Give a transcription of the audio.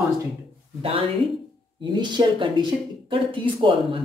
Constant. దానిని initial condition ఇక్కడ తీసుకోవాలి మనం.